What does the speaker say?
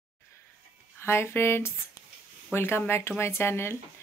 Hi friends, welcome back to my channel.